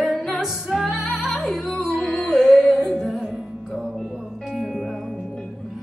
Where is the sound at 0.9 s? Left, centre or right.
Left.